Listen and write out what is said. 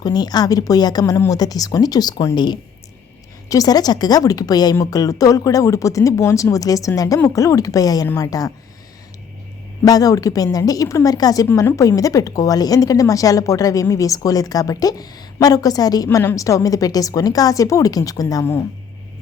ఆవిరిపోయాక మనం మూత తీసుకొని చూసుకోండి. చూసారా, చక్కగా ఉడికిపోయాయి ముక్కలు. తోలు కూడా ఊడిపోతుంది, బోన్స్ని వదిలేస్తుంది అంటే ముక్కలు ఉడికిపోయాయి అన్నమాట. బాగా ఉడికిపోయిందండి. ఇప్పుడు మరి కాసేపు మనం పొయ్యి మీద పెట్టుకోవాలి, ఎందుకంటే మసాలా పౌడర్ అవి ఏమీ వేసుకోలేదు కాబట్టి. మరొకసారి మనం స్టవ్ మీద పెట్టేసుకొని కాసేపు ఉడికించుకుందాము.